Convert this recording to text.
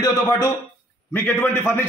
వీడియోతో పాటు మీకు ఎటువంటి ఫర్నిచర్.